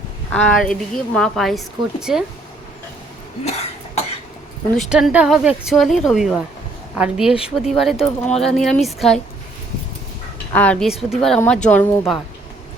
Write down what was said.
আর এদিকে মা পায়েস করছে। অনুষ্ঠানটা হবে অ্যাকচুয়ালি রবিবার, আর বৃহস্পতিবারে তো আমরা নিরামিষ খাই, আর বৃহস্পতিবার আমার জন্মবার।